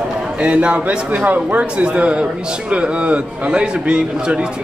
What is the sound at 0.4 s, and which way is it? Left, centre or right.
Speech, right.